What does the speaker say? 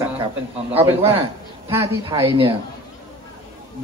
ครับ เป็นความลับ เอาเป็นว่าถ้าที่ไทยเนี่ย